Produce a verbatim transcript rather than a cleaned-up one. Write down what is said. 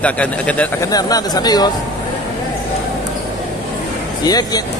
Acá, acá, acá Hernández, amigos. Y es quien.